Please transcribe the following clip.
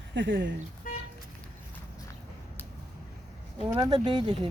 Oğlan da bey dedi.